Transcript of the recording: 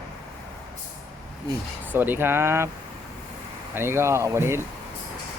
สวัสดีครับ อันนี้ก็วันนี้